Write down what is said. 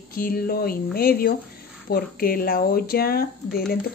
Kilo y medio, porque la olla de lento.